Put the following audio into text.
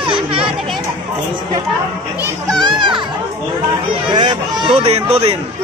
2 दिन, 2 दिन।